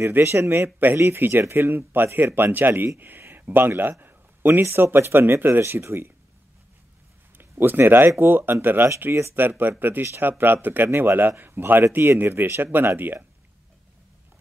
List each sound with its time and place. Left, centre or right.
0.1 s speech: right
4.0 s a sound: right
4.9 s speech: right
5.6 s speech: right
7.3 s speech: right
9.1 s speech: right
9.4 s speech: right